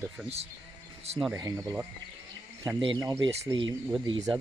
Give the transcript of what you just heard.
Difference. It's not a hang of a lot. And then obviously with these other